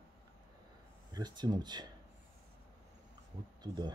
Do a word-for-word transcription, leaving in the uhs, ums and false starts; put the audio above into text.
Растянуть. Вот туда.